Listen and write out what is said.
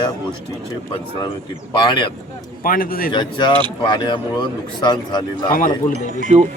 गोष्टीचे पंचनामे होतील. पाण्यात ज्याच्या पाण्यामुळं नुकसान झालेलं आहे.